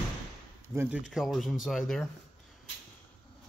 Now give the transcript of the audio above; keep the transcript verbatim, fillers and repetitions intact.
Vintage colors inside there.